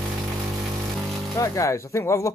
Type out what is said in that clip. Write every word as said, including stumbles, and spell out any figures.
Right guys, I think we'll have a look.